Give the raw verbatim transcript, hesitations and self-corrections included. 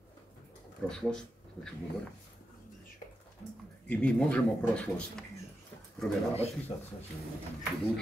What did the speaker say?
Prošlost, što ću govoriti. I mi možemo prošlost provjeravati, budućnost.